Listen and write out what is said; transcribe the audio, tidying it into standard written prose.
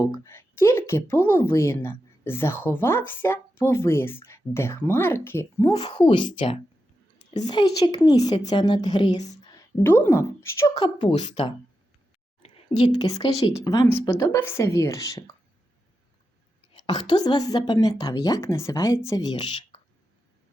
Тільки половина. Заховався, повис, де хмарки, мов хустя. Зайчик місяця надгриз, думав, що капуста. Дітки, скажіть, вам сподобався віршик? А хто з вас запам'ятав, як називається віршик?